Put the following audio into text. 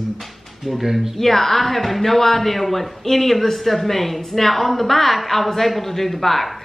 And little games. Yeah, I have no idea what any of this stuff means. Now, on the back, I was able to do the back.